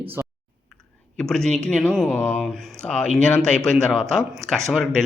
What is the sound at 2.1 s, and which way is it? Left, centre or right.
A man's voice, left.